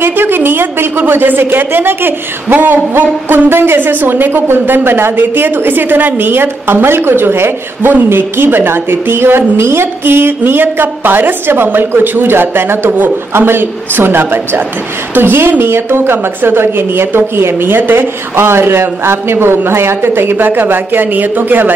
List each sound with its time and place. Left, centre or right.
0.0 s a woman's voice: right